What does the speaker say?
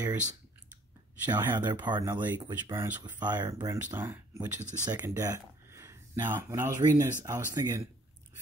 Shall have their part in the lake which burns with fire and brimstone, which is the second death. Now, when I was reading this, I was thinking